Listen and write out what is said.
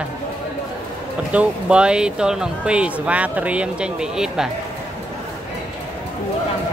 បន្ទុក3-2 សេវាត្រៀមចេញពីអ៊ីតបាទ។